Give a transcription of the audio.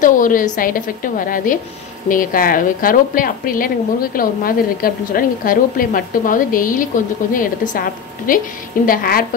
ஒரு சைடு எஃபெக்ட்டும் வராது. நீங்கள் கருவேப்பிலை அப்படி இல்லை, எனக்கு முருங்கைக்கீரை ஒரு மாதிரி இருக்குது அப்படின்னு சொன்னால் நீங்கள் கருவேப்பிலை மட்டுமாவது டெய்லி கொஞ்சம் கொஞ்சம் எடுத்து சாப்பிட்டுட்டு இந்த ஹேர்.